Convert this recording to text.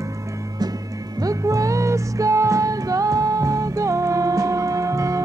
The gray skies are gone.